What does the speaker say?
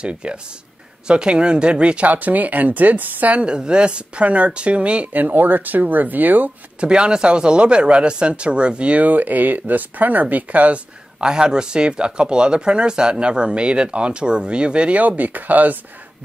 Gifts. So Kingroon did reach out to me and did send this printer to me in order to review. To be honest, I was a little bit reticent to review this printer because I had received a couple other printers that never made it onto a review video because